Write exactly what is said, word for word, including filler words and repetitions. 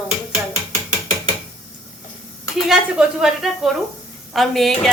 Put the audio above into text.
চলো ঠিক আছে, কচু ভাজাটা করুক। আর মেয়ে।